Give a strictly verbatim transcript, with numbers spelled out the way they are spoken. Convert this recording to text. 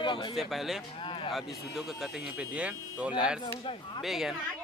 तो उससे पहले आप इस वीडियो को कहते हैं यहाँ पे दिए, तो let's begin.